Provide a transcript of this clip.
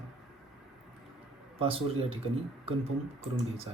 Password या ठिकाणी confirm करून घ्यायचा आहे.